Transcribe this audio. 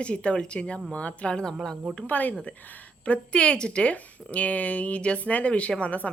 ചീത്ത വിളിച്ചു കഴിഞ്ഞാൽ മാത്രമാണ് നമ്മൾ അങ്ങോട്ടും പറയുന്നത്. പ്രത്യേകിച്ചിട്ട് ഈ ജസ്നേന്റെ വിഷയം വന്ന സമയത്ത്.